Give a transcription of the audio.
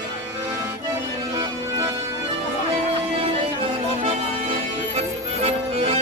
(no speech)